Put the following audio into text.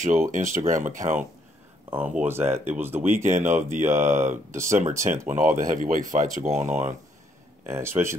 Instagram account. What was that? It was the weekend of the December 10th when all the heavyweight fights are going on, and especially